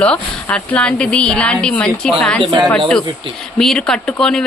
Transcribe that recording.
అట్లాంటిది ఇలాంటి మంచి ఫ్యాన్సీ పట్టు మీరు కట్టుకొని.